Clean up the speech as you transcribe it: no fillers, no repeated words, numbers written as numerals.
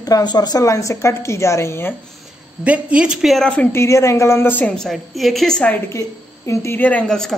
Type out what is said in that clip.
Transversal line से cut की जा रही हैं, then each pair of interior angle on the same side, एक ही साइड के इंटीरियर एंगल्स का।